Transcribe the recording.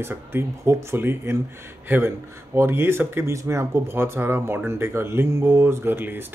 सकती hopefully in heaven. और ये सब के बीच में आपको बहुत सारा मॉडर्न डे का लिंगोज, गर्ली।